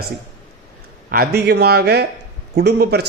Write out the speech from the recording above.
அதிகமாக குடும்ப பிரச்சனை.